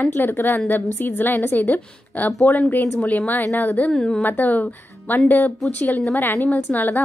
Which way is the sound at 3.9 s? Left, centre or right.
Centre.